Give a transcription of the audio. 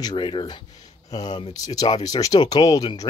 Refrigerator. It's obvious they're still cold and